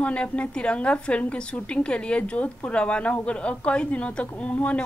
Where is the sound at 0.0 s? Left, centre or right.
Left.